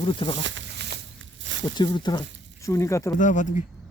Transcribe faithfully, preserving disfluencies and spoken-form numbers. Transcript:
집으로 들어가. 또 집으로 들어가. 추우니까 들어가, 바둑이.